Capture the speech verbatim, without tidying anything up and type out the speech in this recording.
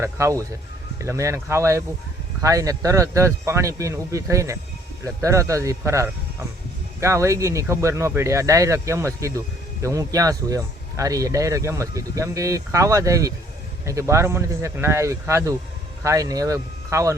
ખાવું છે. એટલે મેં એને ખાવા આપ્યું. ખાઈને તરત જ પાણી પીને ઊભી થઈને એટલે તરત જ એ ફરાર. આમ ક્યાં વહી ગઈ ની ખબર ન પડી. આ ડાયરેક્ટ એમ જ કીધું કે હું ક્યાં છું એમ. આરી એ ડાયરેક્ટ એમ જ કીધું, કેમ કે એ ખાવા જ આવી હતી. અહીંથી બાર મણથી છે કે ના આવી, ખાધું, ખાઈને હવે ખાવાનું.